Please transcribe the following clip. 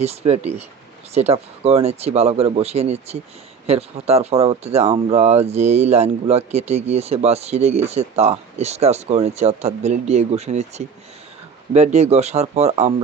ডিসপ্লেটি set up করে নিচ্ছি, ভালো করে বসিয়ে নিচ্ছি। তার পরবর্তীতে আমরা যেই লাইনগুলো কেটে গিয়েছে বা ছিঁড়ে গিয়েছে তা স্ক্র্যাচ করে নিচ্ছি, অর্থাৎ ব্লেড দিয়ে ঘষে নিচ্ছি। ব্লেড দিয়ে ঘষার পর আমরা।